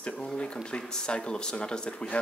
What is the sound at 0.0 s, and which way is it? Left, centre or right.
Speech, centre.